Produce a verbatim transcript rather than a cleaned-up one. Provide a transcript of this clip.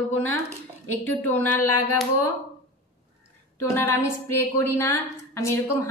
করবো না, একটু টোনার লাগাবো। টোনার আমি স্প্রে করি না, আমি এরকম।